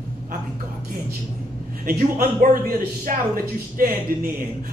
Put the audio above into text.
I be gargantuan. And you unworthy of the shadow that you standing in.